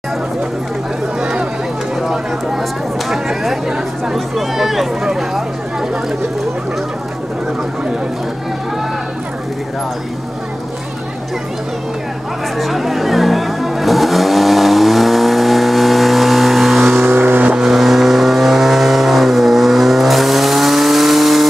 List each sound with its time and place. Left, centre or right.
1.2 s run: centre
2.0 s a sound: centre
12.5 s vehicle: centre
17.0 s vehicle: right
17.6 s vehicle: centre